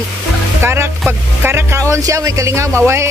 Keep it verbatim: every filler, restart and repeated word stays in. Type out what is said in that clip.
Karak pag karak kaon siya may kalingaw mawahi.